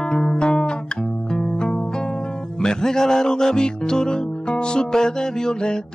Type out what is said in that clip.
Me regalaron a Víctor su pez de violeta.